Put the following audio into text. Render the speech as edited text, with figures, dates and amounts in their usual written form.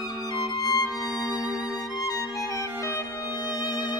(no speech)